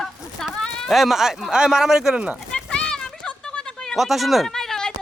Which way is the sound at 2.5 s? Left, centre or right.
Centre.